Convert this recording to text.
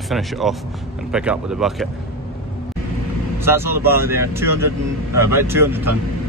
Finish it off and pick up with the bucket. So that's all the barley there, about 200 tonne.